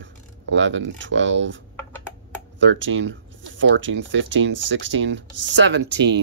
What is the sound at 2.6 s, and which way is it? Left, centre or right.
Speech, right.